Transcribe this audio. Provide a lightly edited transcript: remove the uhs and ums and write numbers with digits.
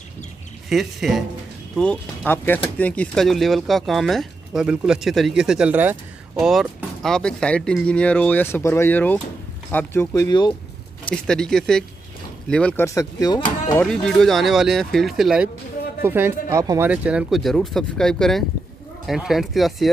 Face से है। तो आप कह सकते हैं कि इसका जो लेवल का काम है वह बिल्कुल अच्छे तरीके से चल रहा है। और आप एक साइट इंजीनियर हो या सुपरवाइज़र हो, आप जो कोई भी हो, इस तरीके से लेवल कर सकते हो। और भी वीडियोज आने वाले हैं फील्ड से लाइव। तो फ्रेंड्स आप हमारे चैनल को ज़रूर सब्सक्राइब करें एंड फ्रेंड्स के साथ शेयर।